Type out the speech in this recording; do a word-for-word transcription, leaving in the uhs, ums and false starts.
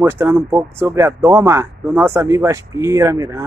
Mostrando um pouco sobre a doma do nosso amigo Aspira Miranda.